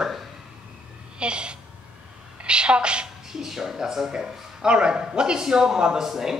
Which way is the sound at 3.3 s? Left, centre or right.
Centre.